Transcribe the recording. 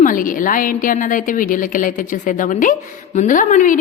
మళ్ళీ ఎలా ఏంటి అన్నది అయితే వీడియోలోకి వెళ్ళి అయితే చూసేద్దామండి. ముందుగా మన వీడియో